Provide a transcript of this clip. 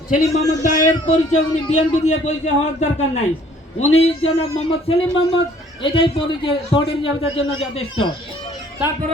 সেলিম মোহাম্মদ ভাইয়ের পরিচয় উনি বিএনপি দিয়ে পরিচয় হওয়ার দরকার নাই, উনি জনাব মোহাম্মদ সেলিম মোহাম্মদ, এটাই পরিচয় পটের জন্য যথেষ্ট। তারপরে।